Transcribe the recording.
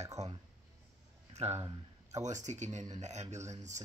Back home. I was taken in an ambulance.